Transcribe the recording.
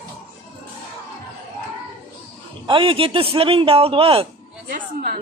Oh, you get the slimming belt with? Yes, ma'am.